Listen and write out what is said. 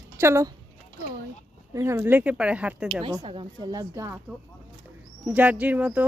চলো লেকে পাড়ে হাঁটতে যাব। জার্জির মতো।